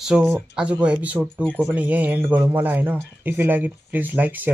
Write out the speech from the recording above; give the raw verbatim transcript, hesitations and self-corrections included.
सो आजको एपिसोड टूको पनि यहीँ एन्ड गरौँ होला, होइन? If you like it, please like, share.